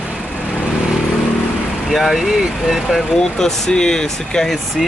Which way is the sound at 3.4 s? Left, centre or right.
Centre.